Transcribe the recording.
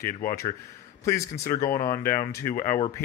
Watcher, please consider going on down to our